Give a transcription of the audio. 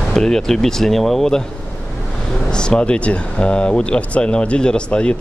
Привет, любители Нивовода. Смотрите, у официального дилера стоит